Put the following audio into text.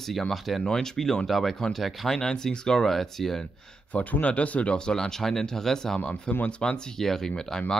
Machte er 9 Spiele und dabei konnte er keinen einzigen Scorer erzielen. Fortuna Düsseldorf soll anscheinend Interesse haben am 25-Jährigen mit einem